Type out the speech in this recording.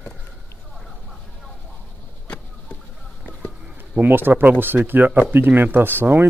Vou mostrar para você aqui a pigmentação e